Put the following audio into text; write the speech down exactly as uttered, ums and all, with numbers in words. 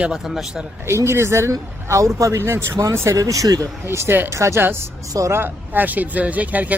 Vatandaşları. İngilizlerin Avrupa Birliği'nden çıkmanın sebebi şuydu. İşte çıkacağız, sonra her şey düzelecek. Herkes